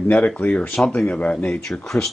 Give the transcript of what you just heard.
Magnetically or something of that nature.